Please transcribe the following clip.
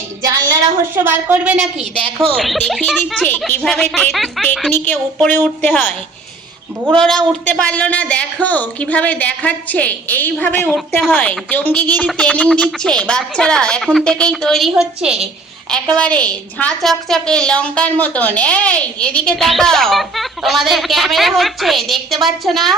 জানলা রহস্য বার করবে নাকি? দেখো, দেখিয়ে দিচ্ছে কিভাবে টেকনিকে উপরে উঠতে হয়। বুড়োরা উঠতে পারলো না, দেখো কিভাবে দেখাচ্ছে, এইভাবে উঠতে হয়। জঙ্গিগিরি ট্রেনিং দিচ্ছে বাচ্চারা, এখন থেকেই তৈরি হচ্ছে একেবারে ঝাঁ চকচকে লঙ্কার মতন। এই এদিকে তাকাও, তোমাদের ক্যামেরা হচ্ছে, দেখতে পাচ্ছ না?